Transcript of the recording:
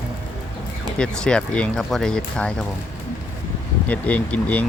เฮ็ดแซ่บเองครับบ่ได้เฮ็ดขายครับผม เฮ็ดเองกินเอง